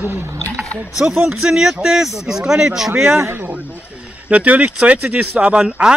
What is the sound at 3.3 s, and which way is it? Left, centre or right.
Speech, right.